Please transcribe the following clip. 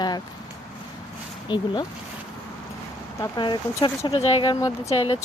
এগুলো। তো আপনারা এরকম ছোট ছোট জায়গার মধ্যে চাইলে।